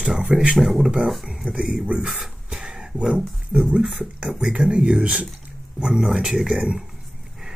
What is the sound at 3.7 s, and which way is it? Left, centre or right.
Speech, right.